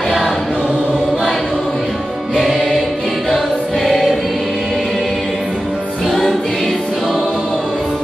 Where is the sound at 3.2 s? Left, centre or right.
Centre.